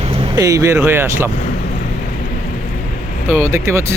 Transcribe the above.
এই বের হয়ে আসলাম। তো দেখতে পাচ্ছি।